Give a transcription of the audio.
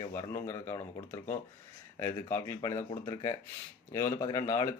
வரணுங்கிறதுக்காக நம்ம கொடுத்துருக்கோம். இது கால்குலேட் பண்ணி தான் கொடுத்துருக்கேன். இது வந்து பார்த்திங்கன்னா 4.